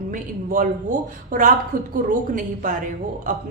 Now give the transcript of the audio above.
में इन्वॉल्व हो और आप खुद को रोक नहीं पा रहे हो, अपने।